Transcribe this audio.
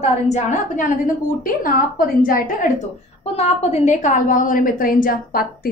ഇഞ്ചാണ്. അപ്പൊ ഞാൻ അതിൽ നിന്ന് കൂട്ടി 40 ഇഞ്ചായിട്ട് എടുത്തു. അപ്പൊ 40-ന്റെ കാൽഭാഗം എന്ന് പറയുമ്പോൾ എത്ര ഇഞ്ചാ? 10.